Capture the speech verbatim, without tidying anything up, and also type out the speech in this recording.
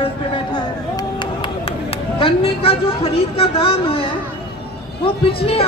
पे बैठा है। गन्ने का जो खरीद का दाम है वो पिछले।